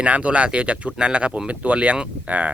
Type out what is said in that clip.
น้ำโซลาร์เซลล์จากชุดนั้นแหละครับผมเป็นตัวเลี้ยง